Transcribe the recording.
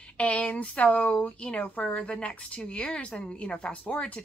And so, you know, for the next 2 years and, you know, fast forward to